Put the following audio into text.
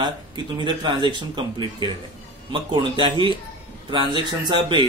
की तुम्ही ते ट्रान्झॅक्शन कम्प्लीट केलेलं आहे. मग कोणत्याही ट्रान्झॅक्शनचा बेस.